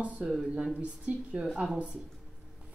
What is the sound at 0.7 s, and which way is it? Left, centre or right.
Speech, right.